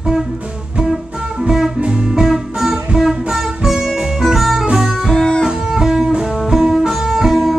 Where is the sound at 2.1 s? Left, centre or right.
Centre.